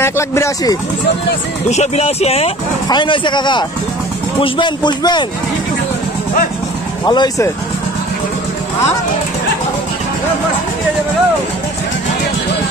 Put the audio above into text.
1,82,000, 282। হ্যাঁ, ফাইন হয়েছে কাকা, পুষবেন পুষবেন, ভালো হয়েছে।